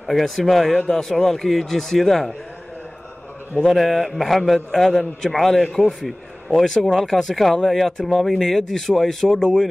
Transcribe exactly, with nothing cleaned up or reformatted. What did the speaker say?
Agaasimaha hay-adda socdaalka iyo jinsiyadaha, Mudane Maxamed Aadan Jimcaale Kofi, oo isaguna halkaasi ka hadlay, ayaa tilmaamay in hay-addiisu ay soo dhoweyn.